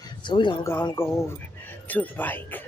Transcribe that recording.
So we're going to go and go over to the bike.